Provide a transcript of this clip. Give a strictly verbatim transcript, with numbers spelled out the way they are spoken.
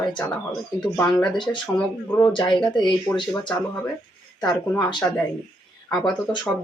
চালা হবে, কিন্তু বাংলাদেশের সমগ্র জায়গাতে এই পরিষেবা চালু হবে তার কোনো আশা দেয়নি। আপাতত সব।